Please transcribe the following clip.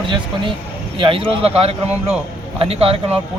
చేసుకుని ఈ 5 రోజుల కార్యక్రమంలో అన్ని కార్యక్రమాలు పూర్తి.